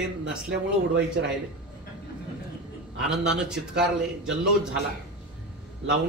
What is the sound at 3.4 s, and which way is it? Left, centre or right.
Speech, centre.